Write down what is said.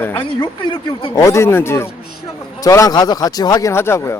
아니 옆에 이렇게 없다고. 어디 있는지 저랑 가서 같이 확인하자고요.